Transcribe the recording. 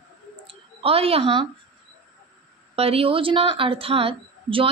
और यहाँ परियोजना अर्थात।